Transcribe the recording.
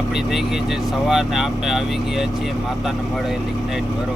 આપણી થઈ ગઈ છે સવારને આપણે આવી ગયા છીએ માતાના મળે લિગ્નાઇટ ભરવા.